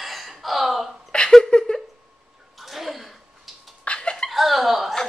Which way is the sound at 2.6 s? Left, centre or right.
Centre.